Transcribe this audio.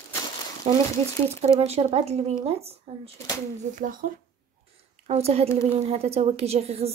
يعني خديت فيه تقريبا شي 4 اللوينات. غنشوف نزيد الآخر. هاو حتى هاد اللوين هذا تا هو كيجي غير.